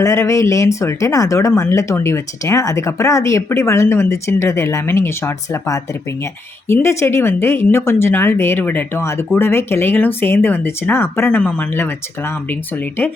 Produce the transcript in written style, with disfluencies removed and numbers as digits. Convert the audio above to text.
வளரவே இல்லையேன்னு சொல்லிட்டு நான் அதோட மண்ணில் தோண்டி வச்சுட்டேன். அதுக்கப்புறம் அது எப்படி வளர்ந்து வந்துச்சுன்றது எல்லாமே நீங்கள் ஷார்ட்ஸில் பார்த்துருப்பீங்க. இந்த செடி வந்து இன்னும் கொஞ்ச நாள் வேர் விடட்டும், அது கூடவே கிளைகளும் சேர்ந்து வந்துச்சுன்னா அப்புறம் நம்ம மண்ணில் வச்சுக்கலாம் அப்படின்னு சொல்லிட்டு.